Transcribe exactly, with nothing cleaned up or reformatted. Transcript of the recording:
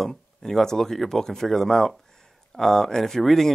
And you have to look at your book and figure them out. Uh, and if you're reading